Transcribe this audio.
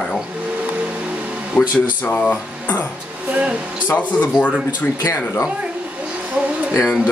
Which is south of the border between Canada and